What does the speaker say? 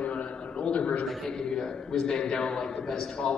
On an older version, I can't give you a whiz-bang demo like the Best 12.